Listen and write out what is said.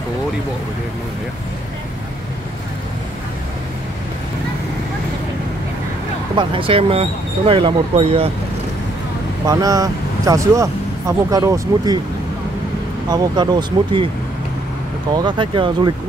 Phố đi bộ buổi đêm mọi người ạ. Các bạn hãy xem chỗ này là một quầy bán trà sữa avocado smoothie. Avocado smoothie. Có các khách du lịch cũng.